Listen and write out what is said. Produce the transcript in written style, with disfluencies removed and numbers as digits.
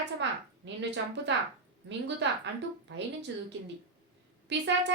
నిన్ను చంపుతా, మింగుతా అంటూ పైనుంచి దూకింది. పిశాచ.